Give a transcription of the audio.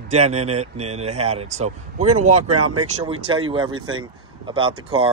Dent in it, and it had it. So we're going to walk around, make sure we tell you everything about the car.